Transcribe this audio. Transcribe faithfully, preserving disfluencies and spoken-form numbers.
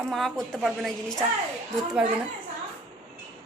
মা করতে পারবে না এই জিনিসটা, ধরতে পারবে না।